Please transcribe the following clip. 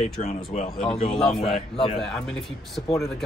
Patreon as well. That'd go a long way. Love that. I mean, if you supported a